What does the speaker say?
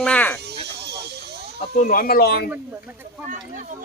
หน้า เอาตัวหนอนมาลอง